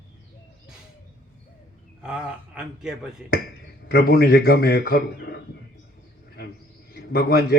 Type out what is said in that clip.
હા, આમ કે પછી પ્રભુને જે ગમે એ ખરું. એમ ભગવાન જે.